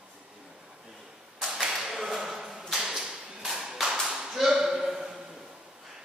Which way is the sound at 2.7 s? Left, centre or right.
Centre.